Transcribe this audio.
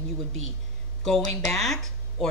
You would be going back or